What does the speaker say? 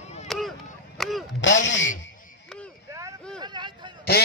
بالی۔